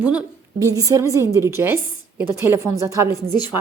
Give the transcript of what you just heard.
Bunu bilgisayarımıza indireceğiz ya da telefonunuza, tabletinize, hiç fark